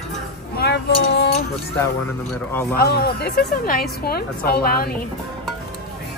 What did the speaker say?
Marvel. What's that one in the middle? Aulani. Oh, this is a nice one. That's Aulani.